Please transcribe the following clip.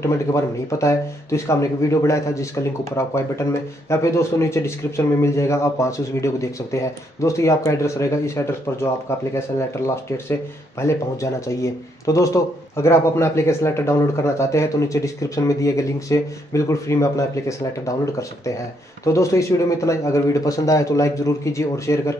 के बारे में नहीं पता है तो इसका हमने एक वीडियो बनाया था जिसका लिंक ऊपर आपको आई बटन में या फिर दोस्तों नीचे डिस्क्रिप्शन में मिल जाएगा, आप वहाँ से उस वीडियो को देख सकते हैं। दोस्तों ये आपका एड्रेस रहेगा, इस एड्रेस पर जो आपका application letter last date से पहले पहुंच जाना चाहिए। तो दोस्तों अगर आप अपना application letter download करना चाहते हैं तो नीचे डिस्क्रिप्शन में दिए गए लिंक से बिल्कुल फ्री में अपना application letter download कर सकते हैं। तो दोस्तों इस वीडियो में इतना ही। अगर वीडियो पसंद आए तो लाइक जरूर कीजिए और शेयर कर।